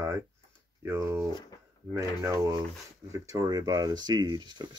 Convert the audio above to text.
You may know of Victoria by the Sea, just took a